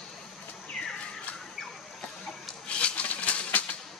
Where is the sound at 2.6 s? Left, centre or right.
Left.